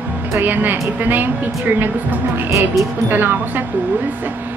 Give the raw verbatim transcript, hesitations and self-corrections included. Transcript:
So, yan na. Ito na yung picture na gusto kong i-edit. Punta lang ako sa tools.